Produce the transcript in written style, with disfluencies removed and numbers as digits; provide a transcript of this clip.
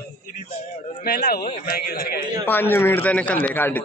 मैं ना वो मैं 5 मिनट ते कल्ले कड्ढ।